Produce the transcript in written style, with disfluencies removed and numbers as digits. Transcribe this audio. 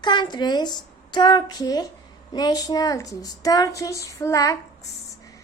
Countries: Turkey. Nationalities: Turkish flags.